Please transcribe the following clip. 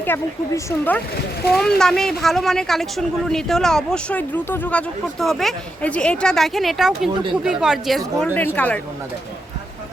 এবং খুবই সুন্দর। কম দামে এই ভালো মানের কালেকশনগুলো নিতে হলে অবশ্যই দ্রুত যোগাযোগ করতে হবে। এই যে এটা দেখেন, এটাও কিন্তু খুবই gorgeous, golden colour. ওড়না দেখেন।